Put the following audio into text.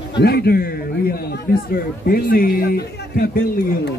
Rider, we have Mr. Billy Cabello.